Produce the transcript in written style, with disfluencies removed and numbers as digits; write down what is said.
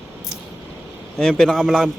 Ayun yung pinakamalaking.